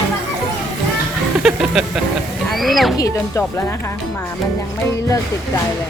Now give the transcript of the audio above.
อันนี้เราขี่จนจบแล้วนะคะ หมามันยังไม่เลิกติดใจเลย